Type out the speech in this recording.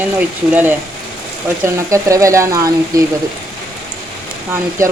ഒഴിച്ചൂലല്ലേ? വെളിച്ചെണ്ണക്ക് എത്ര വില? 470, 460.